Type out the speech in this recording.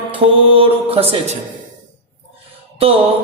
થોડું ખસે છે, તો.